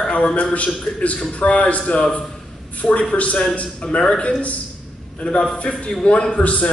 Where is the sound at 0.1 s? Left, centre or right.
Left.